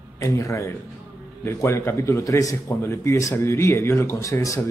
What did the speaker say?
en Israel, del cual en el capítulo 3 es cuando le pide sabiduría y Dios le concede sabiduría.